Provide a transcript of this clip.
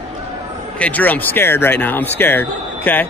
Okay, Drew, I'm scared right now. I'm scared. Okay.